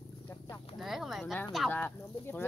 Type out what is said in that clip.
Đấy không phải cắt chọc.